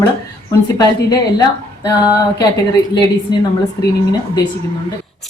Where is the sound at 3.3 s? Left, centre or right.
Centre.